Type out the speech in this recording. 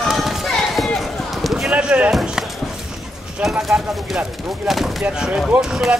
Długi lewy. Szczelna garda, długi lewy. Długi lewy pierwszy, dłuższy lewy.